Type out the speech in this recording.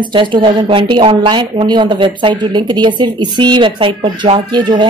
Test 2020 online only on the website, जो link दिया सिर्फ इसी वेबसाइट पर जाके जो है।